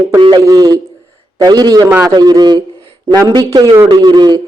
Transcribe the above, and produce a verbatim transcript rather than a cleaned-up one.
பிள்ளையே, தைரியமாக இரு, நம்பிக்கையோடு இரு.